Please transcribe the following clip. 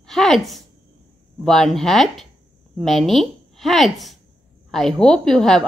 Hats. One hat, many hats. I hope you have